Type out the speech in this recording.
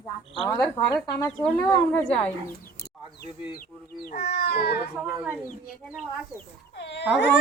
আমাদের ঘরে কানা চলেও আমরা যাইনি। সব।